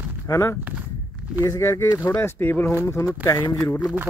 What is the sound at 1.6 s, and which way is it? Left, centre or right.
Speech, left.